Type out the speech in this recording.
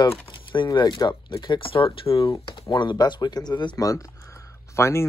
The thing that got the kickstart to one of the best weekends of this month, finding